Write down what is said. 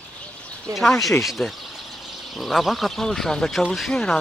Çarşı işte. Ama kapalı şu anda, çalışıyor herhalde.